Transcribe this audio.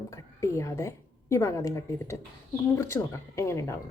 Cut ചെയ്യാതെ ഈ ഭാഗം ആദ്യം കട്ട് ചെയ്തിട്ട് നമുക്ക് മുറിച്ച് നോക്കാം എങ്ങനെ ഉണ്ടാവും.